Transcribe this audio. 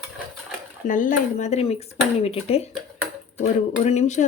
நல்லா இது மாதிரி மிக்ஸ் பண்ணி விட்டுட்டு ஒரு நிமிஷம்.